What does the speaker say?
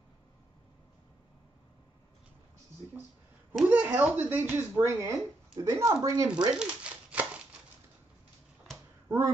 Who the hell did they just bring in? Did they not bring in Britton?